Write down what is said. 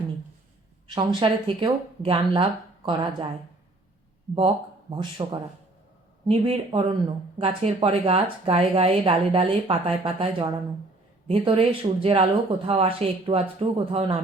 সংসারে থেকেও জ্ঞান লাভ করা যায়। বক ভস্ম করা। নিবিড় অরণ্য, গাছের পরে গাছ, গায়ে গায়ে, ডালে ডালে, পাতায় পাতায় জড়ানো। ভেতরে সূর্যের আলো কোথাও আসে একটু আধটু, কোথাও নামে।